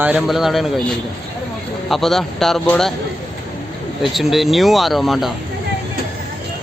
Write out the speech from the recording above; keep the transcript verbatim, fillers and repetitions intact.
ആയിരമ്പല നടയാണ് കഴിഞ്ഞിരിക്കുന്നത്. അപ്പോൾ അതാ ടർബോടെ വെച്ചിട്ടുണ്ട്. ന്യൂ ആരോമ കേട്ടോ.